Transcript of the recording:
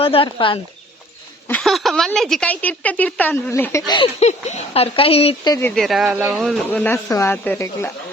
ಹೋದಾರ್ಪ ಅಂತ ಮಲ್ಲೇಜಿ ಕೈ ತಿರ್ತ ತಿರ್ತ ಅಂದ್ರಲ್ಲಿ ಅವ್ರ ಕೈ ಮಿತ್ತದಿದ್ದೀರ ಅಲ್ಲ ಉನಸು ಮಾತಾರಿಗ್ಲ.